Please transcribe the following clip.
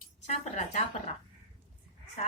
சாப்பிட்றா சாப்பிட்றா.